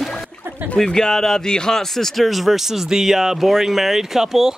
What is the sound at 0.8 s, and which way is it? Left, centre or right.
Speech, centre.